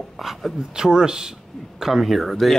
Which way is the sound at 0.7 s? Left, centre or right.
Centre.